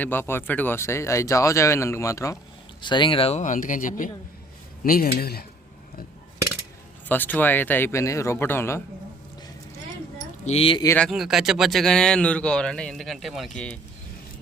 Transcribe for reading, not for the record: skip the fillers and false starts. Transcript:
బాగా పర్ఫెక్ట్గా వస్తాయి. అవి జావ జావ అయిందనుకో మాత్రం సరిగ్గా రావు. అందుకని చెప్పి నీళ్ళు లేవులే. ఫస్ట్ వాయి అయితే అయిపోయింది రుబ్బటంలో. ఈ రకంగా కచ్చపచ్చగానే నూరుకోవాలండి, ఎందుకంటే మనకి.